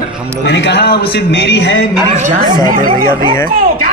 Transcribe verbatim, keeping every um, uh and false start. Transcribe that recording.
हम लोग मैंने कहा वो सिर्फ मेरी है, मेरी जान है। सहदेव भैया भी है।